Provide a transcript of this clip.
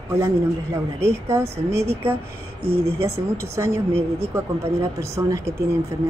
Hola, mi nombre es Laura Aresca, soy médica y desde hace muchos años me dedico a acompañar a personas que tienen enfermedades.